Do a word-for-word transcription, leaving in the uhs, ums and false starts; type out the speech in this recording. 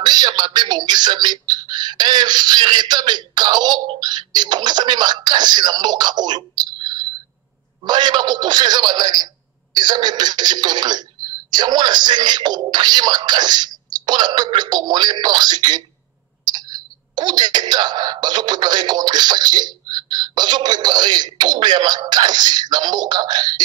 Ya mabe ebongisami, un véritable chaos ebongisami makasi na mboka oyo. Bayeba kokufa eza banani? Eza mpe petit peuple. Yango nasengi koprier makasi mpona peuple congolais, parce que coup d'état bazoprépare contre Fatshi, bazoprépare trouble ya makasi na mboka.